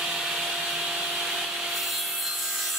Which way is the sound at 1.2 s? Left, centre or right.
Centre.